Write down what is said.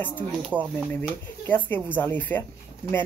Tout le corps, mes bébés. Qu'est-ce que vous allez faire?